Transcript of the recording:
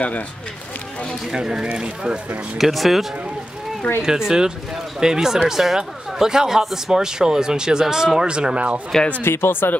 She's kind of a nanny for a family. Good food? Great Good food? Babysitter Sarah? Look how hot the s'mores troll is when she doesn't have s'mores in her mouth. Guys, people said it